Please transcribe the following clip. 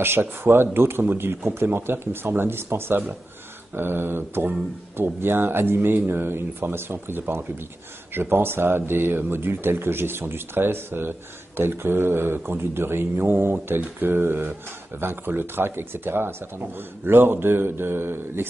À chaque fois, d'autres modules complémentaires qui me semblent indispensables pour bien animer une formation en prise de parole en public. Je pense à des modules tels que gestion du stress, tels que conduite de réunion, tels que vaincre le trac, etc. Un certain nombre. Lors de